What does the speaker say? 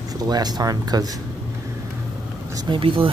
For the last time, because this may be the